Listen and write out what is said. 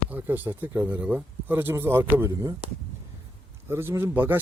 Arkadaşlar tekrar merhaba. Aracımızın arka bölümü. Aracımızın bagaj